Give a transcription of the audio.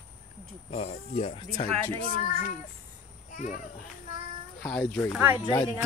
Juice. Yeah, type juice. Dehydrating juice. Yeah. Hydrating, Hydrating. Not.